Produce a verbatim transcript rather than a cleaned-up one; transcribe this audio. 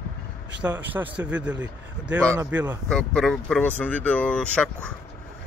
Šta, šta ste videli? Gde je Pa, ona bila? Pa prvo, prvo sam video šaku.